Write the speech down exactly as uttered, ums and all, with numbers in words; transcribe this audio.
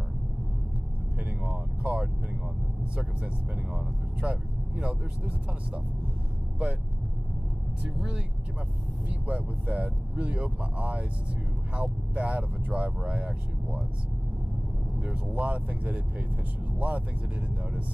Depending on the car, depending on the circumstances, depending on if there's traffic, you know, there's, there's a ton of stuff. But to really get my feet wet with that, really open my eyes to how bad of a driver I actually was. There's a lot of things I didn't pay attention to. There's a lot of things I didn't notice.